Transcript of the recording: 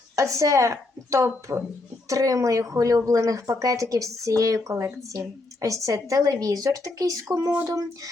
Оце топ-3 моїх улюблених пакетиків з цієї колекції. Ось це телевізор такий з комодом.